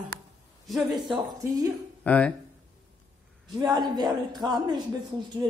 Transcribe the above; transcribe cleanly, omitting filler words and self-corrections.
Je vais sortir. Ouais. Je vais aller vers le tram et je me fous.